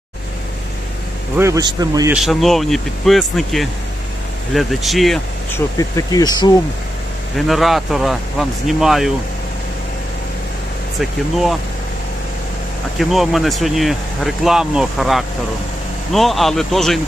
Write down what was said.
Вибачте, мої шановні підписники, глядачі, що під такий шум генератора вам знімаю це кіно. А кіно в мене сьогодні рекламного характеру. Ну, але теж.